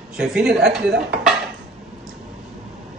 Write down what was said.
شايفين الأكل ده؟